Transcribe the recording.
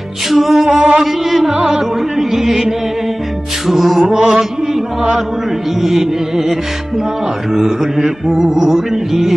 추억이 날 울리네, 추억이 날 울리네, 나를 울리네.